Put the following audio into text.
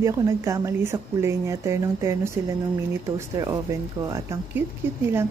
Hindi ako nagkamali sa kulay niya. Ternong-terno sila ng mini toaster oven ko. At ang cute-cute nilang.